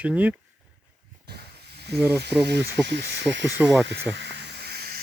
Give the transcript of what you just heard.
Чи ні. Зараз спробую сфокусуватися.